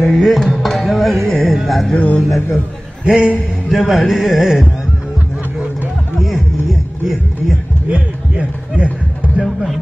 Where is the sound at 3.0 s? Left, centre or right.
Right.